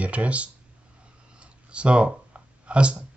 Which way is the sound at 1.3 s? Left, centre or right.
Right.